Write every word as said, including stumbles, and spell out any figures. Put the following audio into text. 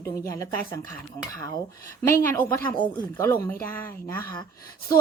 ดวงวิญญาณและกายสังขารของเขา ไม่งั้นองค์พระธรรมองค์อื่นก็ลงไม่ได้นะคะ